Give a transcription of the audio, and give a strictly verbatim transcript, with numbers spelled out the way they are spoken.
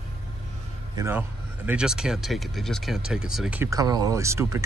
You know? And they just can't take it. They just can't take it. So they keep coming out with all these stupid